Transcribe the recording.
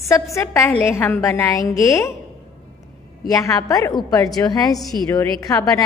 सबसे पहले हम बनाएंगे यहाँ पर ऊपर जो है शिरोरेखा बना।